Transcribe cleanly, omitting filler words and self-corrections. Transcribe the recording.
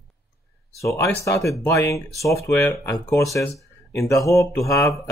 So I started buying software and courses in the hope to have